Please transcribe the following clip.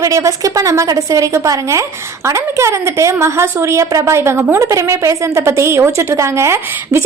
வீடியோவை ஸ்கிப் பண்ணாம கடைசி வரைக்கும் பாருங்க. அனாமிகா இருந்துட்டு மகா, சூர்யா, பிரபா இவங்க 3 பேருமே பேசுறதை பத்தி யோசிச்சுட்டு இருக்காங்க.